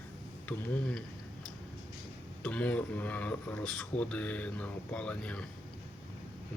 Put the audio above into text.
Тому розходи на опалення.